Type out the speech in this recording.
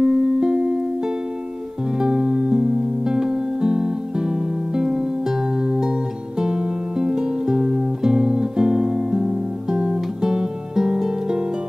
(no speech)